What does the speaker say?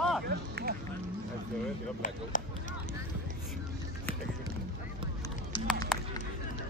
C'est vrai, drop la gauche.